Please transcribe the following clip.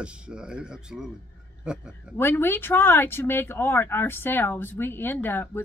Absolutely. When we try to make art ourselves, we end up with